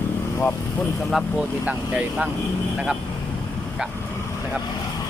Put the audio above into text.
ขอบคุณสำหรับผู้ที่ตั้งใจฟังนะครับ กะ นะครับ